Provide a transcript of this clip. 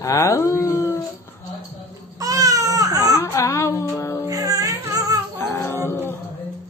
आओ आओ आओ।